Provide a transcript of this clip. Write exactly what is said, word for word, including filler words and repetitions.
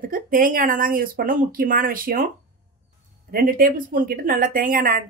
அதுக்கு தேங்காய் எண்ணெய் தாங்க யூஸ் பண்ணணும், முக்கியமான விஷயம். ரெண்டு டேபிள் ஸ்பூன் கிட்ட நல்லா தேங்காய் எண்ணெய் ஆட்.